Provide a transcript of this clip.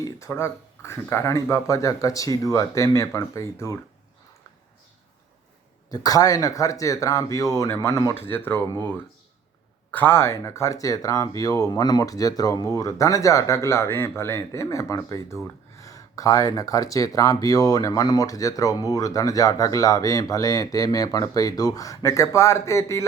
થોડા કારાણી બાપા જા કચ્છી દુઆ તેમે પણ પઈ ધૂળ. ખાય ન ખર્ચે ત્રાંભિયો ને મનમુઠ જેતરો મૂર. ખાય ન ખર્ચે ત્રાંભિયો મનમુઠ જેતરો મૂર. ધન જા ઢગલા વે ભલે તેમે પણ પઈ ધૂળ. ખાય ન ખર્ચે ત્રાંભિયો ને મનમુઠ જેતરો મૂર. ધન જા ઢગલા વે ભલે તેમે પણ પઈ ધૂળ. ને કે પાર તે ટીલા.